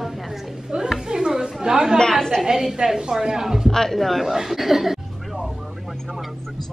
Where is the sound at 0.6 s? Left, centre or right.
Right.